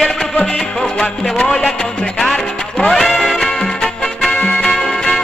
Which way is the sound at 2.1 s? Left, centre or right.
Centre.